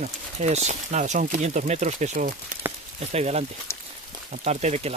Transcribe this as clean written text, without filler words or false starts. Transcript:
Es nada, son 500 metros, que eso está ahí delante. Aparte de que la